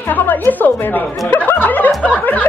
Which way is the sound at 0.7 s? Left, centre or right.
Left.